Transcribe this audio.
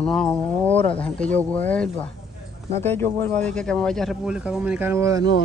No ahora, dejen que yo vuelva. No es que yo vuelva de que me vaya a República Dominicana de nuevo.